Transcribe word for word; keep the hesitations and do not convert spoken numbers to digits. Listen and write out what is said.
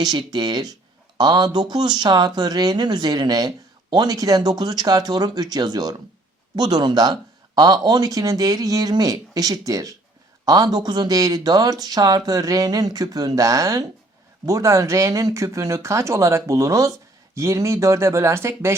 Eşittir. A dokuz çarpı R'nin üzerine on ikiden dokuzu çıkartıyorum, üç yazıyorum. Bu durumda A on ikinin değeri yirmi eşittir. A dokuzun değeri dört çarpı R'nin küpünden, buradan R'nin küpünü kaç olarak buluruz? yirmiyi dörde bölersek beş.